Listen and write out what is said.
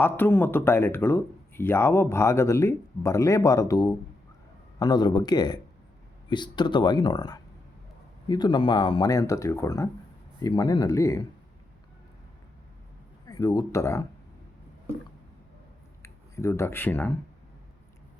Bathroom ಮತ್ತು ಟಾಯ್ಲೆಟ್ಗಳು ಯಾವ ಭಾಗದಲ್ಲಿ ಬರಲೇಬಾರದು ಅನ್ನೋದ್ರ ಬಗ್ಗೆ ವಿಸ್ತೃತವಾಗಿ ನೋಡೋಣ. ಇದು ನಮ್ಮ ಮನೆ ಅಂತ ತಿಳ್ಕೊಳ್ಳೋಣ. ಈ ಮನೆಯಲ್ಲಿ ಇದು ಉತ್ತರ, ಇದು ದಕ್ಷಿಣ.